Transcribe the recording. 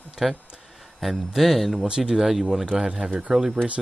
Okay, and then once you do that, you want to go ahead and have your curly braces.